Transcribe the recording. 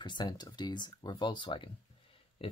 of these were Volkswagen.